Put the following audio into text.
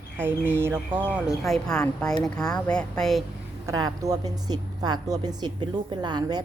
ใครมีแล้วก็หรือใครผ่านไปนะคะ แวะไปกราบตัวเป็นศิษย์ฝากตัวเป็นศิษย์เป็นลูกเป็นหลานแวะ